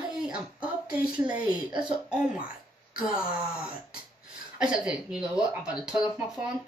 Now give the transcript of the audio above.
I'm up this late? I said, oh my god. I said, okay, you know what? I'm about to turn off my phone.